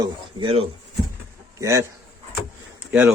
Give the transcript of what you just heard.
Gel oğlum. Gel. Gel oğlum.